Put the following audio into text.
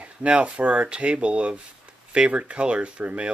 Now for our table of favorite colors for male.